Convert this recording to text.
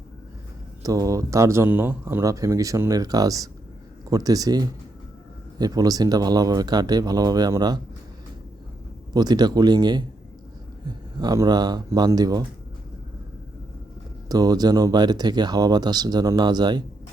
তো তার জন্য আমরা ফিউমিগেশনের কাজ করতেছি। এই পলিথিনটা ভালোভাবে কাটে ভালোভাবে আমরা প্রতিটা কুলিংয়ে আমরা বান দিব, তো যেন বাইরে থেকে হাওয়া বাতাস যেন না যায়।